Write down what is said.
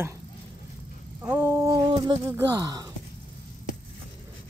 Oh, look at God.